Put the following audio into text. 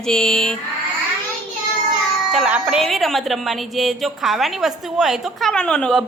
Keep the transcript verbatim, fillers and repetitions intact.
જે ચલો, આપણે એવી રમત રમવાની છે, જો ખાવાની વસ્તુ હોય તો ખાવાનો.